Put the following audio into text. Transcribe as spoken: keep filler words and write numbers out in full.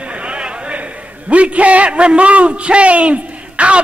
We can't remove chains out.